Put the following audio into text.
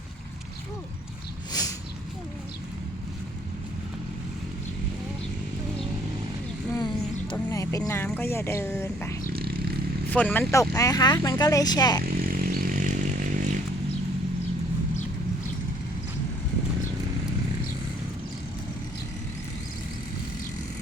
ตรงไหนเป็นน้ำก็อย่าเดินไป ฝนมันตกไงคะ มันก็เลยแฉะ